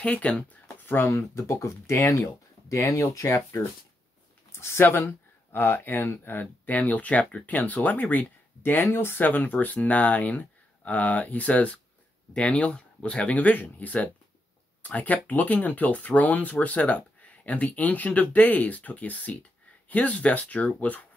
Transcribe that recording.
Taken from the book of Daniel, Daniel chapter 7 and Daniel chapter 10. So let me read Daniel 7, verse 9. He says, Daniel was having a vision. He said, I kept looking until thrones were set up, and the Ancient of Days took his seat. His vesture was